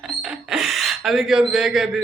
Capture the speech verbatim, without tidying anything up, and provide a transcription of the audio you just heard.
ಅದಕ್ಕೆ ಒಂದು ಬೇಗ.